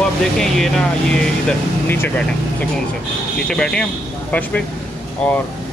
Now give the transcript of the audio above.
आप देखें ये ना, ये इधर नीचे बैठे हैं सुकून से, नीचे बैठे हैं फर्श पे और।